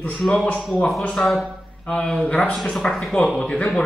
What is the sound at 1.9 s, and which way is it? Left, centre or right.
Speech, centre.